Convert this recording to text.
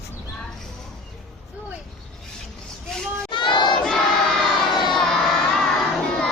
2।